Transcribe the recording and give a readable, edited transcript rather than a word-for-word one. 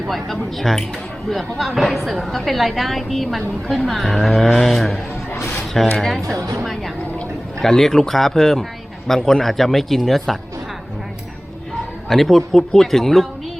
บ่อยๆก็เบื่อ ใช่ เบื่อเขาก็เอานี่ไปเสริมก็เป็นรายได้ที่มันขึ้นมา อ่าใช่ รายได้เสริมขึ้นมาอย่างหนึ่ง การเรียกลูกค้าเพิ่ม ใช่ค่ะ บางคนอาจจะไม่กินเนื้อสัตว์ ค่ะใช่ค่ะ อันนี้พูดถึงลูก แต่ของเรานี่